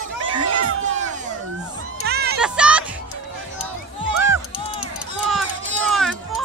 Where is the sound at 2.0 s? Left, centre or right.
Right.